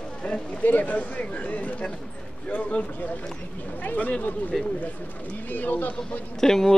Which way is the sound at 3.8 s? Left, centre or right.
Left.